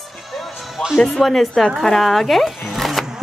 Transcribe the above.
This one is the karaage.